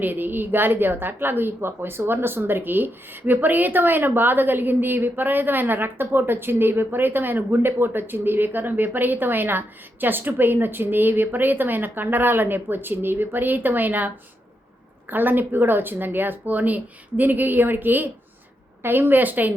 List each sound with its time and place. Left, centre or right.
0.0 s a woman's voice: right
15.1 s speech: right